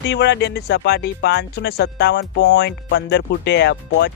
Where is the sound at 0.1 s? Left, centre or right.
Left.